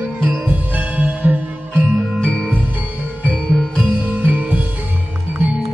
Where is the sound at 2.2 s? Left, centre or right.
Centre.